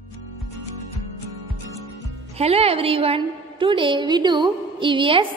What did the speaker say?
Hello everyone, today we do EVS.